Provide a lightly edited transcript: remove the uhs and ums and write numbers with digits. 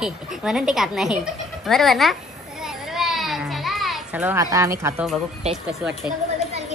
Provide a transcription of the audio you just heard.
म्हणून ती खात नाही, बरोबर ना? हा. चलो, आता आम्ही खातो, बघू टेस्ट कशी वाटते.